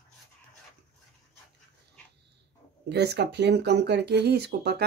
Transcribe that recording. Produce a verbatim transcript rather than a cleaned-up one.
Gas का flame कम करके ही इसको पका।